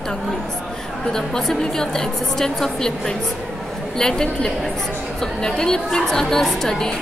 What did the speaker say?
Tongue leads to the possibility of the existence of lip prints. Latent lip prints. So latent lip prints are the study